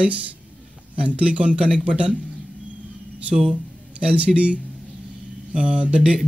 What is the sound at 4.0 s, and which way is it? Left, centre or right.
Speech, right.